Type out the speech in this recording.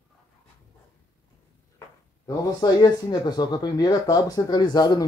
Então eu vou sair assim, né, pessoal, com a primeira tábua centralizada no